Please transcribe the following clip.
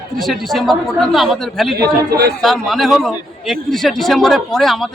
31শে December পর্যন্ত আমাদের validity. তার মানে হলো 31শে ডিসেম্বরের পরে আমাদের।